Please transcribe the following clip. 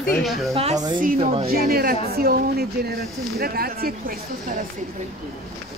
Passino generazioni e generazioni di ragazzi e questo sarà sempre qui.